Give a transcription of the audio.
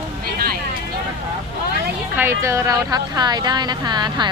ใครเจอเราทักทายได้นะคะถ่าย